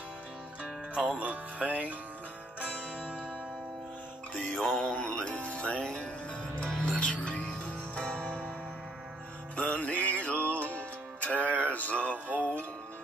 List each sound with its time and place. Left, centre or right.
0.9 s music: right
4.7 s music: left
5.0 s music: left
9.6 s music: left